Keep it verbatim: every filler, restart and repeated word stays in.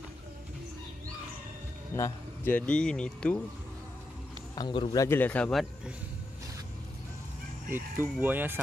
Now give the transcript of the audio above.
Nah, jadi ini tuh anggur Brazil ya sahabat. Itu buahnya.